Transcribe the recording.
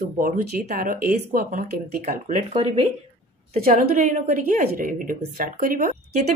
ବଢ଼ୁଛି, ତାର ଏଜ୍କୁ ଆପଣ କେମିତି କାଲକୁଲେଟ୍ କରିବେ। ତ ଚାଲନ୍ତୁ, ଡେରି ନ କରିକି ଆଜିର ଏ ଭିଡ଼ିଓକୁ ଷ୍ଟାର୍ଟ କରିବା। ଯେତେ।